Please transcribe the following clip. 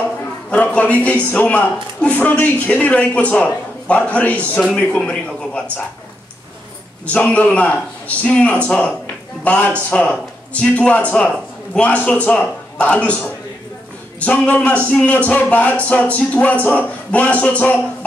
र कविकै छेउमा उफ्रँदै खेलिरहेको छ भर्खरै जन्मेको मृगको बच्चा। जङ्गलमा सिंह छ, बाघ छ, चितुवा छ, ब्वाँसो छ, भालु छ। जङ्गलमा सिंह छ, बाघ छ, चितुवा छ, ब्वाँसो छ।